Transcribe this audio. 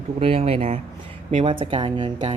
ทุกเรื่องเลยนะ ไม่ว่าจะการเงินการ